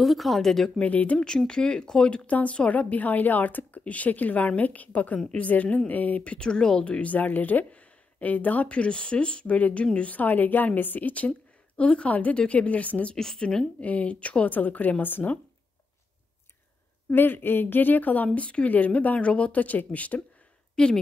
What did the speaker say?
Ilık halde dökmeliydim. Çünkü koyduktan sonra bir hayli artık şekil vermek, bakın üzerinin pütürlü olduğu üzerleri daha pürüzsüz böyle dümdüz hale gelmesi için ılık halde dökebilirsiniz üstünün çikolatalı kremasını. Ve geriye kalan bisküvilerimi ben robotta çekmiştim. Bir